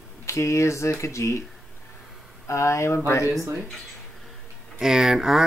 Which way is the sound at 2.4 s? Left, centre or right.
Left.